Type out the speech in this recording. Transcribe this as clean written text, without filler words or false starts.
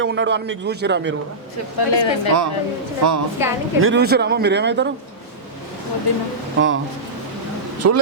ఉన్నాడు అని మీకు చూసిరా మీరు? చెప్పలేదండి. మీరు చూసిరామా? మీరు ఏమవుతారు? చూడలే.